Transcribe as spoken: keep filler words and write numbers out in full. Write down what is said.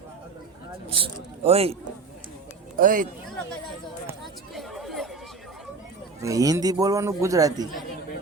ઓય ઓય, હિન્દી બોલવાનું, ગુજરાતી?